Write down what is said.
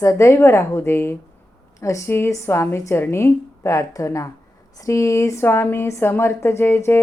सदैव राहू दे अशी स्वामीचरणी प्रार्थना. श्री स्वामी समर्थ. जय जय.